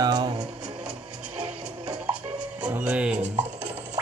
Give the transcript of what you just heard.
Đâu. Ok.